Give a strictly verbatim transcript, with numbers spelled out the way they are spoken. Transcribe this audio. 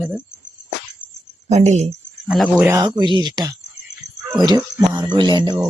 കണ്ടില്ലേ, നല്ല കൂരാ കുരി ഇരുട്ടാ, ഒരു മാർഗമില്ല എന്റെ.